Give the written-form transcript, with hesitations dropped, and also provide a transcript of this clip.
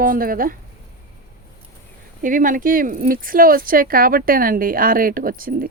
బాగుంది కదా. ఇవి మనకి మిక్స్లో వచ్చాయి కాబట్టేనండి ఆ రేటుకి వచ్చింది.